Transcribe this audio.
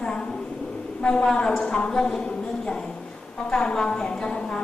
ครั้ง ไม่ว่าเราจะทำเรื่องเล็กหรือเรื่องใหญ่ เพราะการวางแผนการทำงาน